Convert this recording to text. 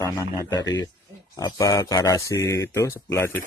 Kanannya dari apa garasi itu sebelah.